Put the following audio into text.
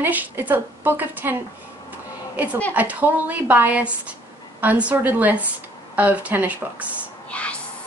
It's a book of 10. It's a totally biased, unsorted list of 10-ish books. Yes.